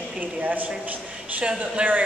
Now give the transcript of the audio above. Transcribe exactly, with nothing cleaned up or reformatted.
Pediatrics show that Larry.